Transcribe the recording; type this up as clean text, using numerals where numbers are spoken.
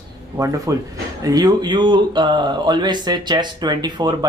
Wonderful. You always say chess 24 by